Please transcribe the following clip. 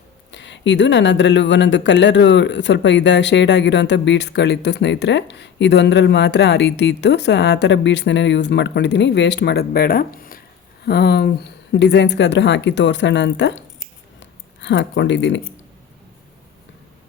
ಇದು ನಾನು ಅದರಲ್ಲೂ ಒಂದೊಂದು ಕಲರು ಸ್ವಲ್ಪ ಶೇಡ್ ಆಗಿರೋಂಥ ಬೀಡ್ಸ್ಗಳಿತ್ತು ಸ್ನೇಹಿತರೆ. ಇದು ಒಂದರಲ್ಲಿ ಮಾತ್ರ ಆ ರೀತಿ ಇತ್ತು. ಸೊ ಆ ಥರ ಬೀಡ್ಸ್ನೇ ಯೂಸ್ ಮಾಡ್ಕೊಂಡಿದ್ದೀನಿ. ವೇಸ್ಟ್ ಮಾಡೋದು ಬೇಡ, ಡಿಸೈನ್ಸ್ಗಾದರೂ ಹಾಕಿ ತೋರಿಸೋಣ ಅಂತ ಹಾಕ್ಕೊಂಡಿದ್ದೀನಿ.